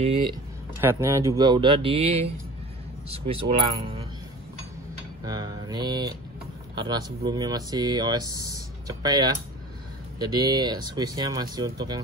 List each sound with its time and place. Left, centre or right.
0.0 s speech: centre
0.7 s speech: centre
3.4 s speech: centre
5.2 s speech: centre